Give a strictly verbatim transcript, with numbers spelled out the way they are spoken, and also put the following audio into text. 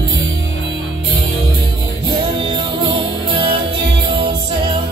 Plenty of room at the old South.